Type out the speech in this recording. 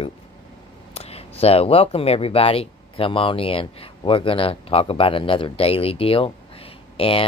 So, welcome everybody. Come on in. We're going to talk about another daily deal. And